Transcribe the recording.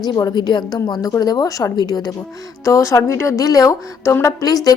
বড় ভিডিও একদম বন্ধ করে দেবো, শর্ট ভিডিও দেবো। তো শর্ট ভিডিও দিলেও তোমরা প্লিজ।